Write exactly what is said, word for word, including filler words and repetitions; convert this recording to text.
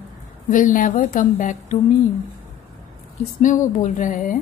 will never come back to me. इसमें वो बोल रहा है।